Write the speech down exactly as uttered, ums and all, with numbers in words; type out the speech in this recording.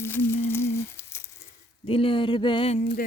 Diler benden.